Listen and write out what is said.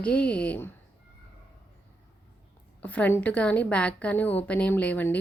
అలాగే ఫ్రంట్ కానీ బ్యాక్ కానీ ఓపెన్ ఏం లేవండి.